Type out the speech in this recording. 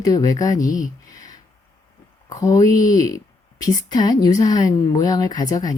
외관이 거의 비슷한 유사한 모양을 가져가니.